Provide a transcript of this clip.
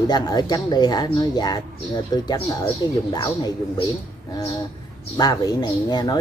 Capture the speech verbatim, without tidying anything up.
Đang ở trấn đây hả? Nói dạ tôi trấn ở cái vùng đảo này, vùng biển. À, ba vị này nghe nói.